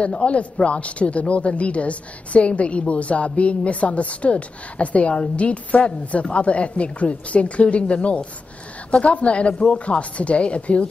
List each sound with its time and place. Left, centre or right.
0.0 s a man's voice: left